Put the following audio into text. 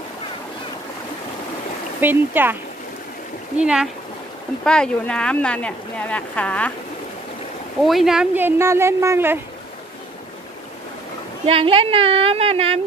ฟินจ้ะ นี่นะ คุณป้าอยู่น้ำนะเนี่ยเนี่ยนะขา อุ้ยน้ำเย็นน่าเล่นมากเลย อยากเล่นน้ำอ่ะน้ำ